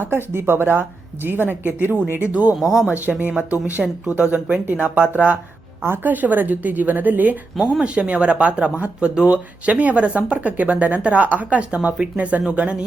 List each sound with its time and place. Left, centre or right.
0.1 s speech: right
2.1 s speech: right
2.6 s speech: centre
2.8 s speech: right
3.8 s speech: centre
4.2 s speech: right
4.6 s a woman's voice: right
5.8 s a woman's voice: right
7.6 s speech: centre